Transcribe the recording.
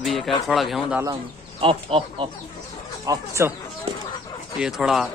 अभी ये क्या थोड़ा गेहूँ डाला हूँ। आओ आओ आओ आओ चलो, ये थोड़ा।